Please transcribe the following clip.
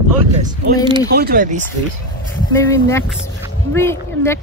Maybe. Maybe next week, next.